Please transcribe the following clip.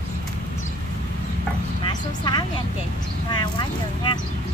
Mã số 6 nha anh chị, hoa quá chừng ha.